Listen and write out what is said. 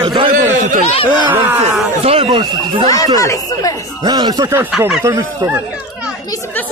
Zajebali su te! Zajebali su te, Zajebali su me! Ne, šta kažeš tome, šta misliš tome? Mislim da su